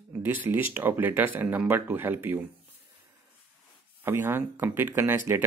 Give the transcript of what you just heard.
This list of letters and number to help you. अब यहाँ complete करना है इस लेटर।